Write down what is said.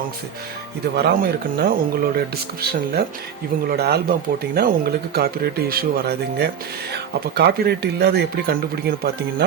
இது வராமல் இருக்குன்னா உங்களோட டிஸ்கிரிப்ஷனில் இவங்களோட ஆல்பம் போட்டிங்கன்னா உங்களுக்கு காப்பிரைட் இஷ்யூ வராதுங்க. அப்போ காப்பிரைட் இல்லாத எப்படி கண்டுபிடிங்கன்னு பார்த்தீங்கன்னா,